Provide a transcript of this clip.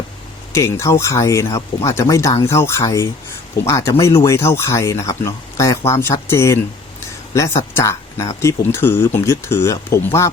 เก่งเท่าใครนะครับ ผมอาจจะไม่ดังเท่าใคร ผมอาจจะไม่รวยเท่าใครนะครับเนาะแต่ความชัดเจน และสัจจะนะครับ ที่ผมถือผมยึดถือ ผมว่า